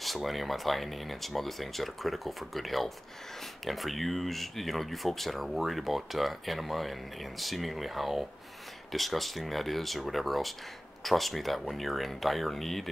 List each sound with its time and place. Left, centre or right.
0.0 s speech: centre